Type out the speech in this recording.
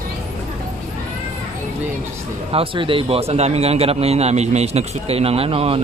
It'll be interesting. How's your day, boss? Ang daming ganap ngayon na. May nag-shoot kayo ng ano,